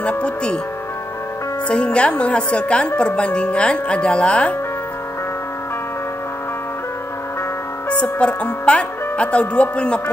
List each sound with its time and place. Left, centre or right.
0.2 s speech: left
1.7 s speech: left
8.0 s speech: left